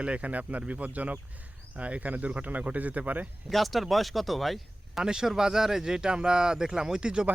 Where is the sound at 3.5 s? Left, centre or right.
Centre.